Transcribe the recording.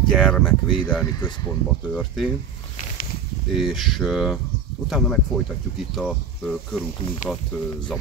Gyermekvédelmi Központba történt, és utána meg folytatjuk itt a körutunkat.